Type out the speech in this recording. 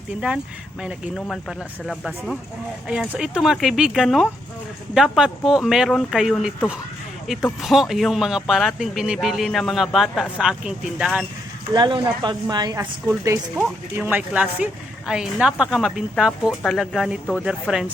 Tindahan, may nag-inuman para sa labas, no? Ayan, so ito mga kaibigan, no? Dapat po meron kayo nito. Ito po yung mga parating binibili ng mga bata sa aking tindahan. Lalo na pag may school days po, yung may klase, ay napakamabinta po talaga nito, dear friends.